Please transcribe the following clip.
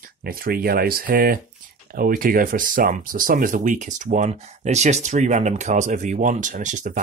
Three yellows here. Or we could go for a sum. So sum is the weakest one. And it's just three random cards, whatever you want, and it's just the